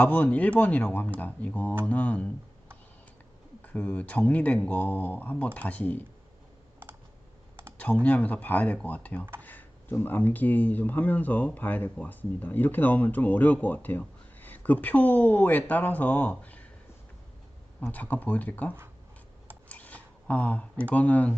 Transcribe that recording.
답은 1번이라고 합니다. 이거는 그 정리된 거 한번 다시 정리하면서 봐야 될 것 같아요. 좀 암기 좀 하면서 봐야 될 것 같습니다. 이렇게 나오면 좀 어려울 것 같아요. 그 표에 따라서 잠깐 보여드릴까? 아, 이거는.